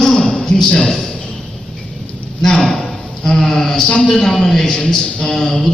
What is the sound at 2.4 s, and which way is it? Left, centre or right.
A man's voice, centre.